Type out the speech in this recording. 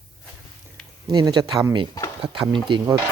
นี่น่าจะทำอีก ถ้าทำจริงๆก็